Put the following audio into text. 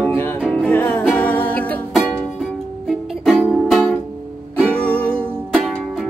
Dengannya. Itu. Ku.